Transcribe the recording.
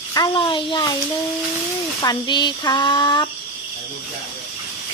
อร่อยใหญ่เลย ฝันดีครับ